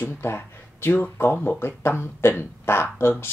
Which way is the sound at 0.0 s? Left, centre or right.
Left.